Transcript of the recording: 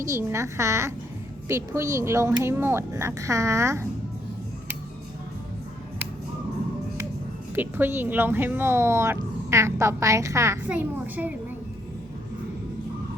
หญิงนะคะ ปิดผู้หญิงลงให้หมดนะคะ ปิดผู้หญิงลงให้หมด อ่ะ ต่อไปค่ะ ใส่หมวกใช่หรือไม่